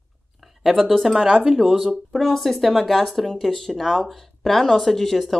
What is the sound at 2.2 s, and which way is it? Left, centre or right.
Speech, centre.